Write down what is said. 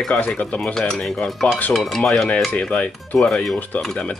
Sekaisin kuin tommoseen niin paksuun majoneesiin tai tuorejuustoon, mitä me.